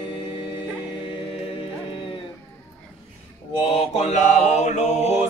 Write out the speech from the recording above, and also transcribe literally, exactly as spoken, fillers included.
Wo kon la o lo.